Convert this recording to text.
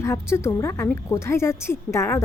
ভাবছো তোমরা আমি কোথায় যাচ্ছি? দাঁড়াও।